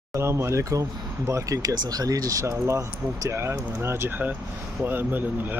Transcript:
السلام عليكم، مباركين كأس الخليج، إن شاء الله ممتعة وناجحة، وأمل أن.